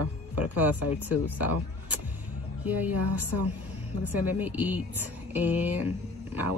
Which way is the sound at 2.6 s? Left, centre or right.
Centre.